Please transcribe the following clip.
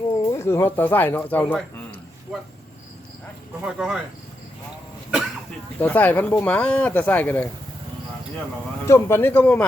อ้ยคือฮอตตาไส้เนาะเจ้าเนาะ ก็ห้อยก็ห้อย ตาไส้พันบ่มาตาไส้ก็เลย จมปานนี้ก็บ่มา